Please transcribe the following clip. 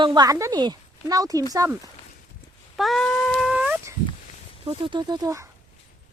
องหวานเด้อนี่ เน่าถิ่มซ้ำ ป๊าด โถโถโถโถโถ